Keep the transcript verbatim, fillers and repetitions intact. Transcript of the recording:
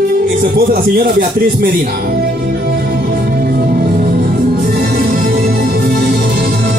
Y su esposa, la señora Beatriz Medina.